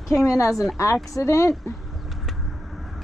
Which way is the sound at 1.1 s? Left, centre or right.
Left.